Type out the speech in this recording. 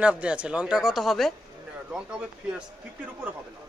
Up দেওয়া আছে। লংটা কত হবে? লংটা হবে 50-র উপরে হবে।